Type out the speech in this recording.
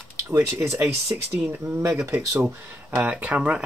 which is a 16 megapixel camera.